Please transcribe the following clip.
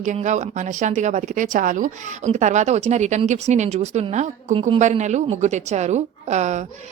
ఆరోగ్యంగా మనశ్శాంతిగా బతికితే చాలు. ఇంక తర్వాత వచ్చిన రిటర్న్ గిఫ్ట్స్ని నేను చూస్తున్నా. కుంకుమభరణలు ముగ్గురు తెచ్చారు.